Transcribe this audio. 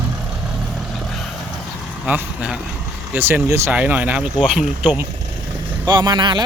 เอานะฮะ ยืดเส้นยืดสายหน่อยนะครับไม่กลัวมันจม ก็เอามานานแล้ว